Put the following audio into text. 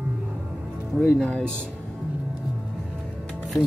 Really nice.